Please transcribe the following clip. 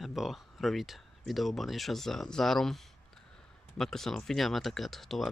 Ebbe a rövid videóban, és ezzel zárom. Megköszönöm a figyelmeteket, további.